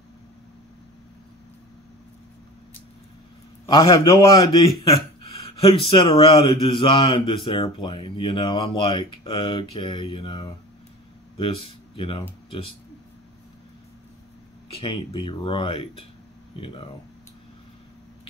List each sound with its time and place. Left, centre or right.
3.6 s a man's voice: centre
14.7 s speech: centre